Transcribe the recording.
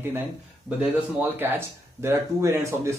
But there's a small catch. There are two variants of this.